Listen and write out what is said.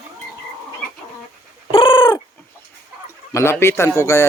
Malapitan ko kaya.